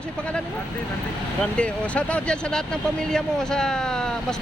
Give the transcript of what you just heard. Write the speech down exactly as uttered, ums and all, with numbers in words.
Si pangalan mo? Randy, Randy. Randy. O, shout out dyan sa lahat ng pamilya mo sa Mas.